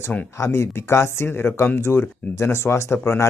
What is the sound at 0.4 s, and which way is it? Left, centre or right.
Speech, left.